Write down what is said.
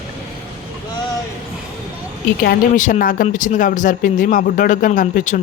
ఈ candy machine నాకు కనిపించింది కాబట్టి సరిపోయింది, మా బుడ్డోడికి కానీ కనిపించుంటే.